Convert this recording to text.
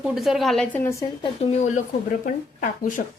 कूट जर घालायचं नसेल तर तुम्ही ओलं खोबरं पण टाकू शकता.